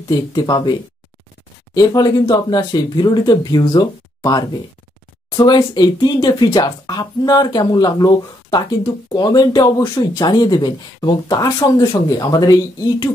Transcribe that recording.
দেখতে পাবে। এর ফলে কিন্তু আপনার সেই ভিডিওটিতে ভিউজও বাড়বে। সো গাইস, এই তিনটে ফিচার্স আপনার কেমন লাগলো তা কিন্তু কমেন্টে অবশ্যই জানিয়ে দেবেন এবং তার সঙ্গে সঙ্গে আমাদের এই ইউটিউব